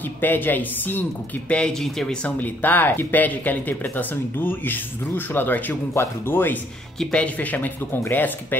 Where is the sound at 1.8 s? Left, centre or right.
Centre.